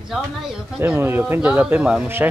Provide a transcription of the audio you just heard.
Peb mus yuav khaub ncaws rau peb mam mus saib.